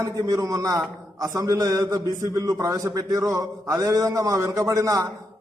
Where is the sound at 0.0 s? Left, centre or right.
Right.